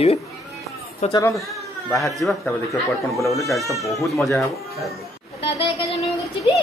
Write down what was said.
ତ ଚାଲନ୍ତୁ ବାହାରି ଯିବା, ତାପରେ ଦେଖିବା କୁଆଡ଼େ କ'ଣ ବୁଲାବୁଲି। ଆଜି ତ ବହୁତ ମଜା ହେବ। ଦାଦା ଏକା ଜନ୍ମ କରିଛି।